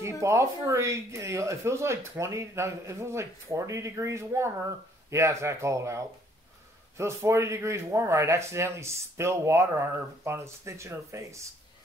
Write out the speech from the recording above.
Keep offering. It feels like 20. No, it feels like 40 degrees warmer. Yeah, it's that cold out. It feels 40 degrees warmer. I'd accidentally spill water on her, on a stitch in her face.